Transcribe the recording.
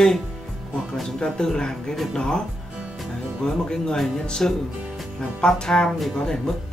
Hoặc là chúng ta tự làm cái việc đó. Đấy, với một cái người nhân sự làm part time thì có thể mức.